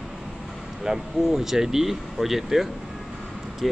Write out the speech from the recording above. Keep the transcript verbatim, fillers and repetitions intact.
Lampu H I D, projector. Okey.